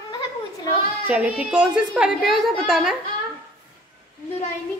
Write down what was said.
पूछ लो। चलो ठीक, कौन से सिपारे पे हो सब बताना? नुराइनी।